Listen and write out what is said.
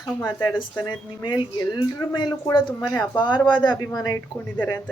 ಮಾತಾಡಿಸ್ತಾನೆ. ನಿಮ್ಮ ಮೇಲೆ ಎಲ್ಲರ ಮೇಲೂ ಕೂಡ ತುಂಬಾ ಅಪಾರವಾದ ಅಭಿಮಾನ ಇಟ್ಕೊಂಡಿದ್ದಾರೆ ಅಂತ.